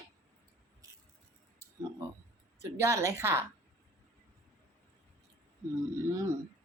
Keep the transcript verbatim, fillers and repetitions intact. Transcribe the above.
โอ้โหสุดยอดเลยค่ะ อืม